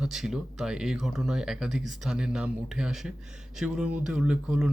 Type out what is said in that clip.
ছিল, তাই এই ঘটনায় একাধিক স্থানের নাম উঠে আসে। সেগুলোর মধ্যে উল্লেখ্য হল।